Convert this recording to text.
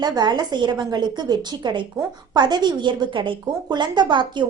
வேலை செய்யறவங்களுக்கு வெற்றி கிடைக்கும், பதவி உயர்வு கிடைக்கும், குழந்தை பாக்கியம்.